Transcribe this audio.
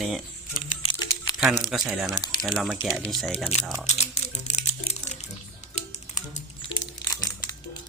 นี้ ข้างนั้นก็ใส่แล้วนะเดี๋ยวเรามาแกะนี่ใส่กันต่อ